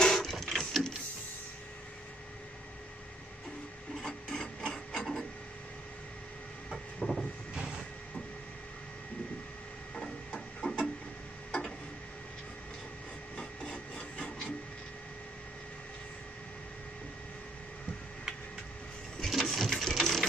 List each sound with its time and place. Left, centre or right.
0.0 s printer: centre
4.0 s printer: centre
7.0 s vehicle: left
7.5 s vehicle: centre
9.9 s a sound: left
13.4 s wood: left
19.2 s sewing machine: centre